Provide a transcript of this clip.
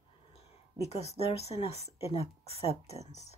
Because there's an acceptance.